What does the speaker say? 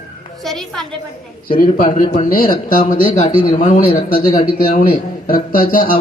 शरीर पांढरे पडणे. शरीर पांढरे पडणे, रक्तामध्ये गाठी निर्माण होणे, रक्ताच्या गाठी तयार होणे, रक्ताच्या.